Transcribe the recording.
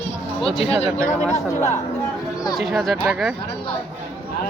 25,000 টাকা, মাশাআল্লাহ, 25,000 টাকায়।